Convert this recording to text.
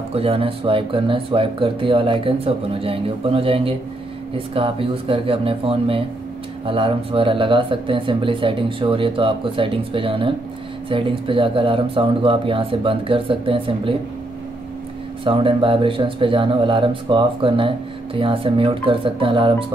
आपको जाना है, स्वाइप करना है, स्वाइप करते ही all icons open हो जाएंगे। इसका आप यूज़ करके अपने फ़ोन में अलार्म्स वगैरह लगा सकते हैं। Simply settings show हो रही है तो आपको सेटिंग्स पे जाना है। सेटिंग्स पे जाकर अलार्म साउंड को आप यहाँ से बंद कर सकते हैं। Simply sound and vibrations पे जाना, अलार्म्स को ऑफ करना है तो यहाँ से म्यूट कर सकते हैं अलार्म्स को।